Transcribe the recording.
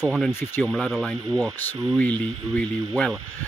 450 ohm ladder line works really, really well.